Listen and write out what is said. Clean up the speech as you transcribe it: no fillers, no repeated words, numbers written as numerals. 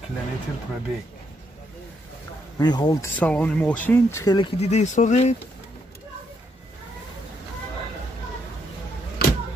Километр пробег. Ин ҳолати салони мошин чӣ хеле ки дида истодед.